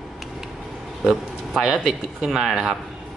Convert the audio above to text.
ปึ๊บไฟก็ติดขึ้นมานะครับ